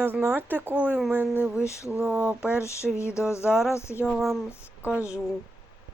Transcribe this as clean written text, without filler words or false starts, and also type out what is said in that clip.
Знаєте, коли в мене вийшло перше відео? Зараз я вам скажу.